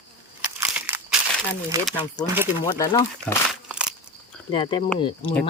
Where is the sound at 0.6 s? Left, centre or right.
Centre.